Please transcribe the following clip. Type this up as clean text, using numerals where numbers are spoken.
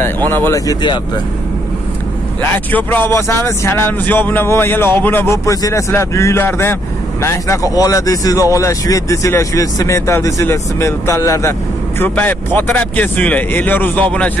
Ona bola ketyapti. Like ko'proq bosamiz, kanalimizga obuna bo'lmaganlar obuna bo'lib qo'ysanglar, sizlar uylarda ham mana shunaqa ola desanglar ola, shved desanglar shved, semental desanglar sementallardan ko'payib, potirab ketsin uylar. Elyor obunachilar.